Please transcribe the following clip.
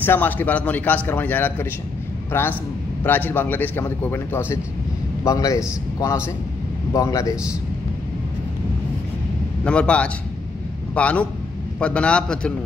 માછલી ભારતમાં નિકાસ કરવાની જાહેરાત કરી છે? ફ્રાન્સ, બ્રાઝિલ, બાંગ્લાદેશ કે આમાંથી કોઈ પણ નહીં? તો આવશે બાંગ્લાદેશ. કોણ આવશે? બાંગ્લાદેશ. નંબર 5, ભાનુ પદ્મનાભનું.